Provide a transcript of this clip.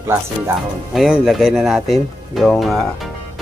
Klaseng dahon. Ngayon, ilagay na natin yung